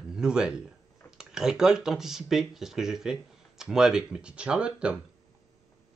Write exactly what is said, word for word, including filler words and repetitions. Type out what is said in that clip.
nouvelle. Récolte anticipée, c'est ce que j'ai fait moi avec mes petites Charlotte.